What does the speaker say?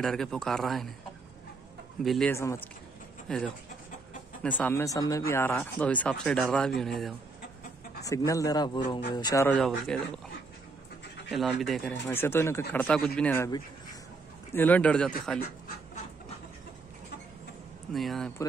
डर के पुकार रहा है इन्हें, बिल्ली है समझ के। ये देखो इन्हें सामने सामने भी आ रहा तो हिसाब से डर रहा भी उन्हें। देखो सिग्नल दे रहा पूरा, होशियार हो जाओ बोल के। देखो ये लोग भी देख रहे हैं, वैसे तो इन्हें करता कुछ भी नहीं रैबिट, ये लोग डर जाते खाली। नहीं यहाँ पूरे।